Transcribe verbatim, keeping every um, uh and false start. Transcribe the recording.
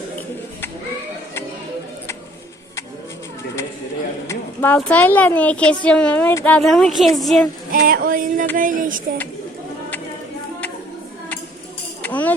Baltayla niye kesiyorsun Mehmet? Adamı keseceksin. E, oyunda böyle işte. Onu.